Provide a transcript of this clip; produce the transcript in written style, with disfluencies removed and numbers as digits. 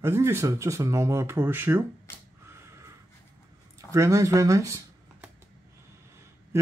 I think this is just a normal ProShield. Very nice, very nice.